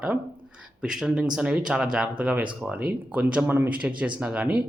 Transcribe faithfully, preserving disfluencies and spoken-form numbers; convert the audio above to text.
Piston rings అనేవి చాలా జాగ్రత్తగా వేసుకోవాలి. కొంచెం మనం మిస్టేక్ చేసినా కానీ.